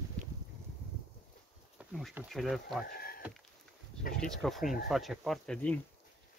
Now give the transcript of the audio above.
Nu știu ce le face. Să știți că fumul face parte din